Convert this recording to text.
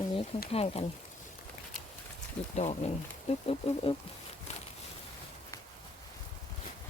นี้ข้างๆกัน อีกดอกหนึ่งอึ๊บอึ๊บอึ๊บอึ๊บ